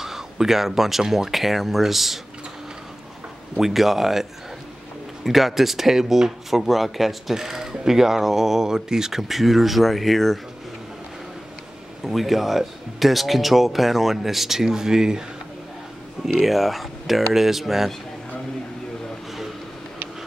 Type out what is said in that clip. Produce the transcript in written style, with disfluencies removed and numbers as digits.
We got a bunch of more cameras. We got this table for broadcasting. We got all these computers right here. We got this control panel and this TV. Yeah, there it is, man.